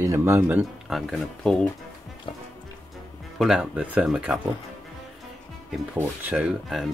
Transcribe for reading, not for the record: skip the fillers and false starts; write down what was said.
In a moment I'm going to pull out the thermocouple in port 2 and